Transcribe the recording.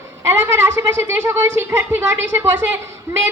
এলাকার আশেপাশে যে সকল শিক্ষার্থীগণ এসে বসে।